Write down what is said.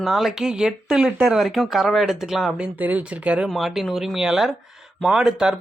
நாளைக்கு 8 லிட்டர் வரைக்கும் கறவை எடுத்துக்கலாம் அப்படின்னு தெரிவிச்சிருக்காரு மாட்டின் உரிமையாளர். மாடு.